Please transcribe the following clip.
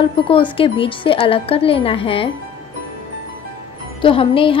Pulp को उसके बीज से अलग कर लेना है। तो हमने यहाँ